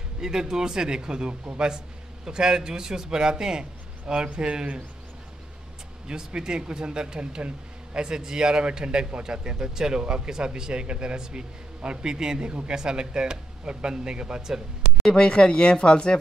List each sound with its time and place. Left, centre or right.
0.2 s a man's voice: centre
6.0 s speech: centre
15.2 s speech: left